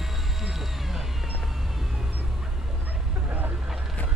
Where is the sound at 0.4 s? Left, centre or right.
Centre.